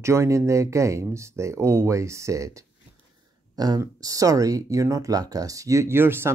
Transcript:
Join in their games, they always said, "Sorry, you're not like us. You're